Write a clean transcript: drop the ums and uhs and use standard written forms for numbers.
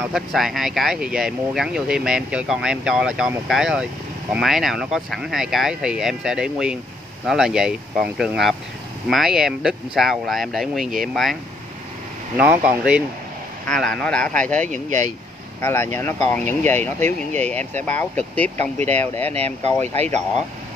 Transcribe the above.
Thích xài hai cái thì về mua gắn vô thêm em chơi, còn em cho là cho một cái thôi. Còn máy nào nó có sẵn hai cái thì em sẽ để nguyên, nó là vậy. Còn trường hợp máy em đứt sao là em để nguyên vậy em bán, nó còn zin hay là nó đã thay thế những gì, hay là nó còn những gì, nó thiếu những gì, em sẽ báo trực tiếp trong video để anh em coi thấy rõ.